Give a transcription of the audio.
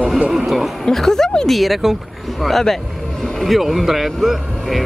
Molto. Ma cosa vuoi dire con... Vabbè. Io ho un dread e